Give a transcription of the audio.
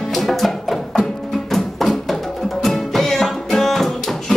Tentando.